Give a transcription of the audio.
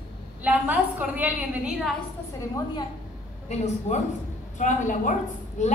La más cordial bienvenida a esta ceremonia de los World Travel Awards.